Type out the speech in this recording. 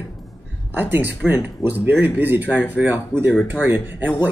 I think Sprint was very busy trying to figure out who they were targeting and what